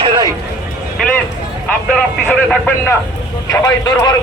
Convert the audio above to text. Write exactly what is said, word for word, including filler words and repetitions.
যাই। প্লিজ, আপনারা পিছনে থাকবেন না, সবাই দুর্বার।